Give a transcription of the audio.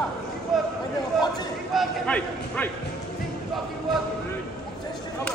Break, break.